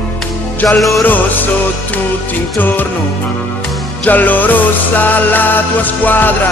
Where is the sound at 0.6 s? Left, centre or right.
Centre.